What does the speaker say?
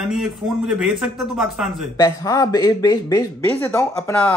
यानी एक फोन मुझे भेज सकता तू पाकिस्तान से? हाँ, भेज देता हूँ अपना।